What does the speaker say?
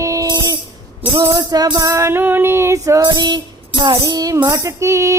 વૃષભાનુની sorry મારી મટકી.